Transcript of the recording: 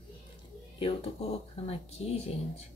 Eu tô colocando aqui, gente,